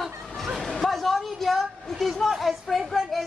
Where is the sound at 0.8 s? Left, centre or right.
Centre.